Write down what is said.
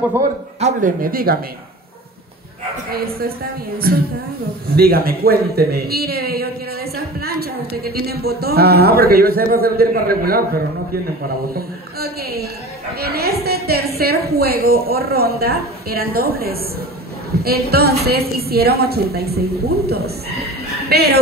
Por favor, hábleme, dígame. Esto está bien socado. Dígame, cuénteme. Mire, yo quiero de esas planchas, usted que tiene botón. Ah, porque yo sé que no tienen para regular, pero no tienen para botón. Ok, en este tercer juego o ronda eran dobles. Entonces hicieron 86 puntos. Pero